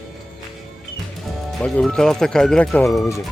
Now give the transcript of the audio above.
Bak öbür tarafta kaydırak da var babacığım.